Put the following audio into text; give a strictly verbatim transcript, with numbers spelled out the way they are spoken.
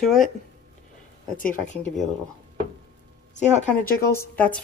To it. Let's see if I can give you a little, see how it kind of jiggles? That's